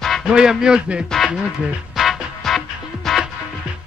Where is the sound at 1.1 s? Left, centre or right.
Centre.